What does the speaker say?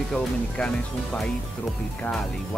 República Dominicana es un país tropical, igual.